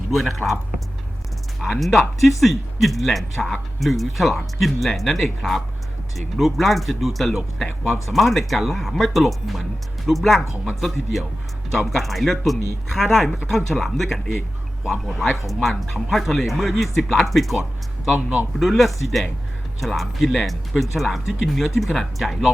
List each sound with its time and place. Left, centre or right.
0.1 s speech: centre
1.5 s speech: centre
18.1 s speech: centre
18.6 s speech: centre